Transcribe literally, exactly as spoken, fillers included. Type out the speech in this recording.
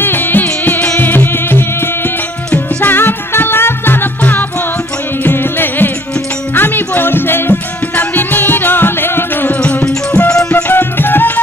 শ্যাম কালা চান পাবো কই গেলে, আমি বসে কান্দি নিরলে গো।